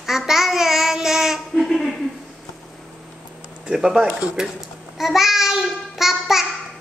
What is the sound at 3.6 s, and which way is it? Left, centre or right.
Babbling, centre.